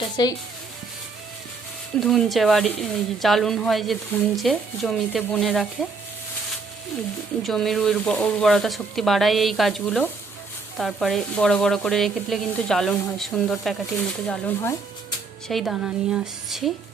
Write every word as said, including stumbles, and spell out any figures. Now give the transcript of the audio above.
সেই ধুনচে বাড়ি, জ্বালন হয় যে ধুনচে জমিতে বুনে রাখে, জমির উর্বরতা শক্তি বাড়ায় এই গাছগুলো। তারপরে বড় বড় করে রেখে দিলে কিন্তু জ্বালন হয়, সুন্দর প্যাকেটের মতো জ্বালন হয়। সেই দানা নিয়ে আসছি।